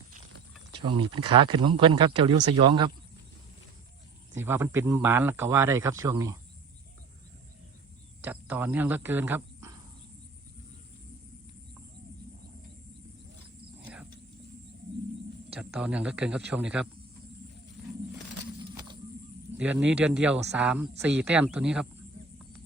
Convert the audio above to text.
ช่วงนี้เป็นขาขึ้นของเพิ่นครับเจ้าริ้วสยองครับ สิว่าเพิ่นเป็นหมานแล้วก็ว่าได้ครับช่วงนี้ จัดต่อเนื่องเหลือเกินครับ นี่ครับ จัดต่อเนื่องเหลือเกินครับช่วงนี้ครับ เดือนนี้เดือนเดียว3-4แต้มตัวนี้ครับ